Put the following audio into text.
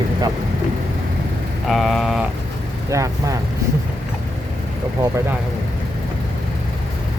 ถึงกับ ยากมาก ก็พอไปได้ครับผม